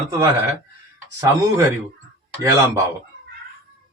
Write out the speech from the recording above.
அடுத்ததாக சமூக அறிவு, ஏழாம் பாவம்.